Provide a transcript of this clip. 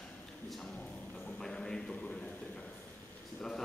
diciamo, d'accompagnamento oppure elettrica. Si tratta